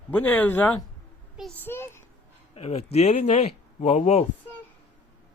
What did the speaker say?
Bu ne Elzan? Bir şey. Evet, diğeri ne? Wow wow.